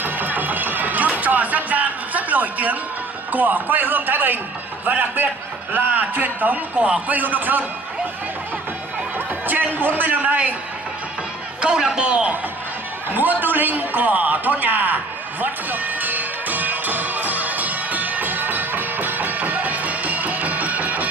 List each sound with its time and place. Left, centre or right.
0.0 s a sound: right
3.3 s a man's voice: right
9.5 s a man's voice: right
11.6 s a man's voice: centre
13.1 s a man's voice: right
15.4 s music: right